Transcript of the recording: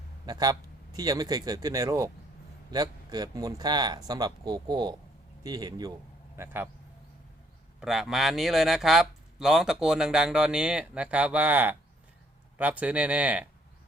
นะครับ ที่ยังไม่เคยเกิดขึ้นในโลก และเกิดมูลค่าสำหรับโกโก้ที่เห็นอยู่นะครับ ประมาณนี้เลยนะครับร้องตะโกนดัง ๆ ตอนนี้นะครับว่า รับซื้อแน่ๆ